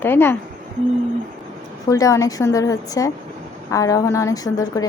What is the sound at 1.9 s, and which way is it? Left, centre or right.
A woman's voice, centre.